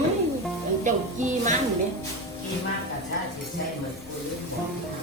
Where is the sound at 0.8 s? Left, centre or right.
Right.